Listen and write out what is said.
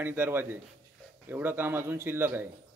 आणि दरवाजे एवढं काम अजून शिल्लक आहे.